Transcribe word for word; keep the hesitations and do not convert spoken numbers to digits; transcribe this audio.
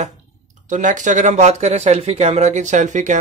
तो नेक्स्ट अगर हम बात करें सेल्फी कैमरा की, सेल्फी कैमरा।